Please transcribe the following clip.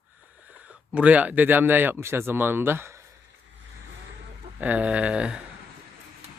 Buraya dedemler yapmışlar zamanında.